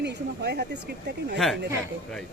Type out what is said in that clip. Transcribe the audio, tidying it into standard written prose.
এই সময় হয় হাতে স্ক্রিপ্ট থাকে, নয় সিনে থাকে। রাইট।